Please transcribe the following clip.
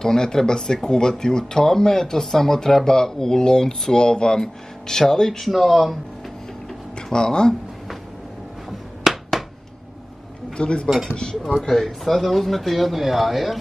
To ne treba se kuvati u tome, to samo treba u loncu ovom čeličnom. Hvala. To da izbaciš. Ok, sada uzmete jedno jaje.